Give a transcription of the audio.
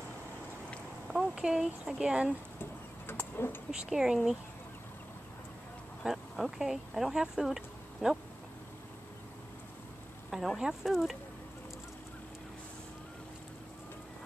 Okay, again. You're scaring me. Okay, I don't have food. Nope. I don't have food.